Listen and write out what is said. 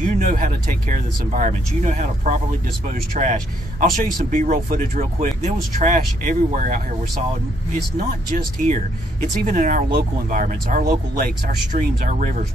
You know how to take care of this environment. You know how to properly dispose trash. I'll show you some B-roll footage real quick. There was trash everywhere out here we saw. It's not just here. It's even in our local environments, our local lakes, our streams, our rivers.